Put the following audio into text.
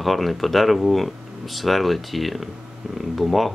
Гарний по дереву, сверлить і бумагу.